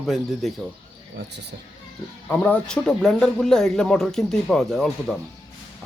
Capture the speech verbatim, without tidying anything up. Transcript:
দেখো। আচ্ছা স্যার। আমরা ছোট ব্লেন্ডারগুলো, এগুলো মোটর কিনতেই পাওয়া যায়, অল্প দাম।